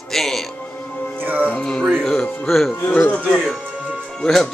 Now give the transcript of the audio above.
Damn. Yeah, for real. Yeah, for real, for real. What up?